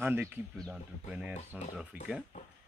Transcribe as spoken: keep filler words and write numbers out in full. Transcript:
Grande équipe d'entrepreneurs centrafricains.